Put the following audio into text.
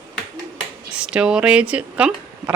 Storage cum.